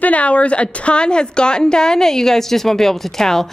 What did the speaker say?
Been hours, a ton has gotten done. You guys just won't be able to tell.